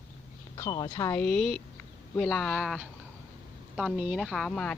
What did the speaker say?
ขอใช้ เวลา ตอนนี้นะคะมา